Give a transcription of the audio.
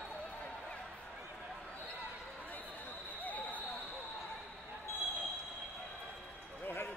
Go ahead.